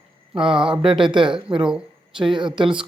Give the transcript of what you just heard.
Update అయితే మీరు తెలుసు.